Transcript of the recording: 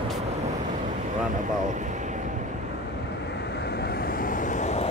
Runabout.